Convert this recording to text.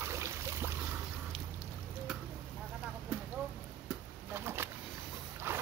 Nakakatakot lumusog.